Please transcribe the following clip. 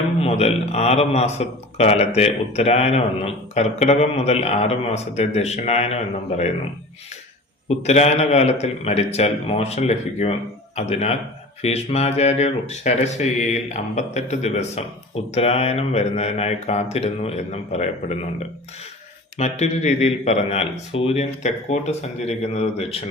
മുതൽ 6 മാസക്കാലത്തെ ഉത്തരായനമെന്നും കർക്കിടകം മുതൽ 6 മാസത്തെ ദക്ഷിണായനമെന്നും പറയുന്നു. ഉത്തരായന കാലത്തിൽ മരിച്ചാൽ മോക്ഷം ലഭിക്കും. അതിനാൽ ഭീഷ്മാചാര്യർ ശരശയ്യയിൽ 58 ദിവസം ഉത്തരായനം വരുന്നതിനായി കാത്തിരുന്നു എന്നും പറയപ്പെടുന്നുണ്ട്. മറ്റൊരു രീതിയിൽ പറഞ്ഞാൽ സൂര്യൻ തെക്കോട്ട് സഞ്ചരിക്കുന്നത്.